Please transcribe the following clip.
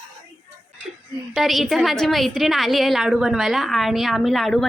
तर इथे माझी मैत्रीण आली आहे लाडू बनवायला आणि आम्ही लाडू.